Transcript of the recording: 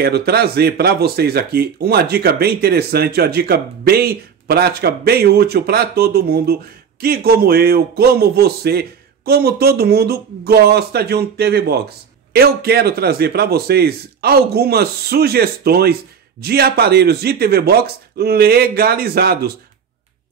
Quero trazer para vocês aqui uma dica bem interessante, uma dica bem prática, bem útil para todo mundo que, como eu, como você, como todo mundo, gosta de um TV Box. Eu quero trazer para vocês algumas sugestões de aparelhos de TV Box legalizados.